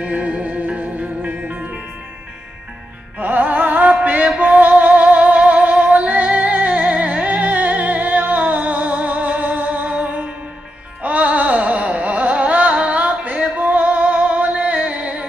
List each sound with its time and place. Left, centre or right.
0.0 s music: centre
3.2 s music: right
11.0 s carnatic music: right